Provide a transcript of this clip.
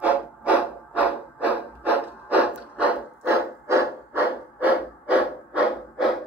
(no speech)